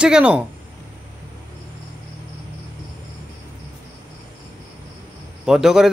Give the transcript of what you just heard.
কেন? বন্ধ করে।